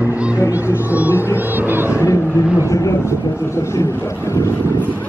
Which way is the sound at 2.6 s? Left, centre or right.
Left.